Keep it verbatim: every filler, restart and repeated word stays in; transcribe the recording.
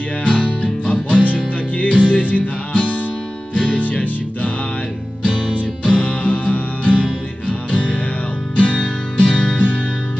Побольше таких среди нас, ты летящий вдаль, где парный ангел.